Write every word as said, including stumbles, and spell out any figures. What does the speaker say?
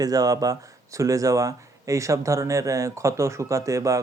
যাওয়া বা ছুলে যাওয়া, এইসব ধরনের ক্ষত শুকাতে বা।